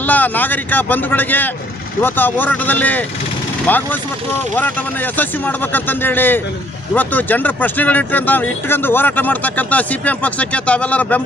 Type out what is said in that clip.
ಎಲ್ಲ ನಾಗರಿಕ ಬಂಧುಗಳಿಗೆ ಇವತ್ತು ಆ ಹೋರಾಟದಲ್ಲಿ ಭಾಗವಹಿಸಬೇಕು, ಹೋರಾಟವನ್ನು ಯಶಸ್ವಿ ಮಾಡ್ಬೇಕಂತಂದೇಳಿ ಇವತ್ತು ಜನರ ಪ್ರಶ್ನೆಗಳನ್ನ ಇಟ್ಕೊಂಡು ಹೋರಾಟ ಮಾಡ್ತಕ್ಕಂಥ ಸಿಪಿಎಂ ಪಕ್ಷಕ್ಕೆ ತಾವೆಲ್ಲರ ಬೆಂಬಲ.